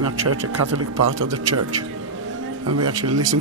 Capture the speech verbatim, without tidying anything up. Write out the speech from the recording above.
Church, a Catholic part of the church. And we actually listen.